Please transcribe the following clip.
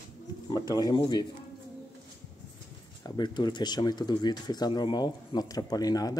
Uma tela removível. Abertura e fechamento do vidro fica normal, não atrapalha em nada.